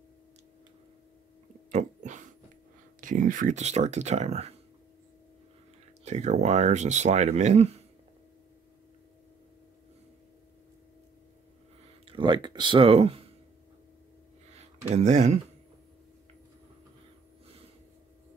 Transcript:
Oh, can't forget to start the timer. Take our wires and slide them in, like so. And then